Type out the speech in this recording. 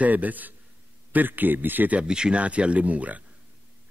Tebez? Perché vi siete avvicinati alle mura?